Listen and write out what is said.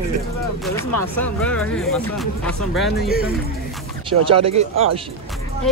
This is my son, bro, right here. My son Brandon, you feel me? Shit, y'all nigga. Oh, shit.